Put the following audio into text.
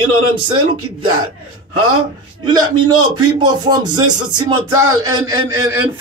You know what I'm saying? Look at that. Huh? You let me know, people from Zen Sentimental and.